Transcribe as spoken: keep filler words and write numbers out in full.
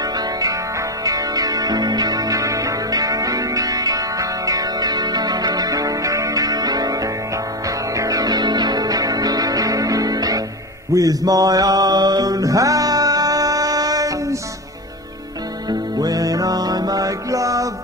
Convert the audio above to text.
With my own hands, when I make love.